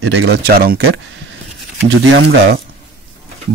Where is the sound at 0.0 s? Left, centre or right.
Right.